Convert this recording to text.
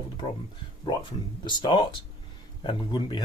The problem right from the start, and we wouldn't be